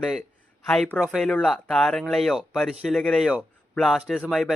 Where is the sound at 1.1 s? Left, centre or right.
Centre.